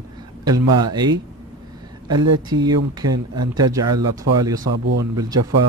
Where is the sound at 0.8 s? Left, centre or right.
Centre.